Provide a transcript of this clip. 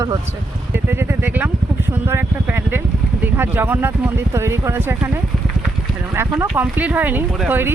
হচ্ছে। যেতে যেতে দেখলাম খুব সুন্দর একটা প্যান্ডেল, দীঘার জগন্নাথ মন্দির তৈরি করেছে এখানে। এখনো কমপ্লিট হয়নি, তৈরি।